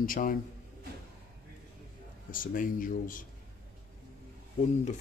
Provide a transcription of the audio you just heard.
Chime. There's some angels. Wonderful.